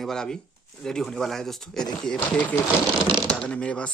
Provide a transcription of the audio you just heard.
वाला अभी रेडी होने वाला है दोस्तों। ये देखिए, ये फेक एक है, दादा ने मेरे पास।